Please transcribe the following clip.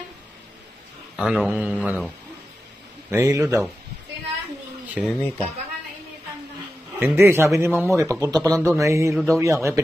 Anong, ano? Nahihilo daw. Sina? Si Ninita. Baka nainitan lang. Hindi, sabi ni Mang More, pagpunta pa lang doon, nahihilo daw iya. Kaya.